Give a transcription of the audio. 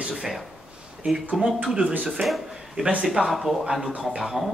Se faire. Et comment tout devrait se faire? Eh bien, c'est par rapport à nos grands-parents.